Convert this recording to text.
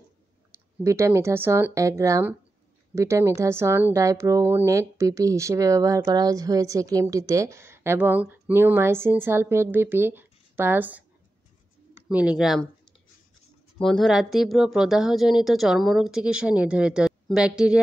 Betamethasone 1 গ্রাম, betamethasone ডাইপ্রোনেট BP হিসেবে ব্যবহার করা হয়েছে ক্রিমটিতে এবং neomycin sulphate BP 5 milligram. বন্ধুরা, তীব্র প্রদাহজনিত চর্মরোগ চিকিৎসা নির্ধারিত। ব্যাকটেরিয়া।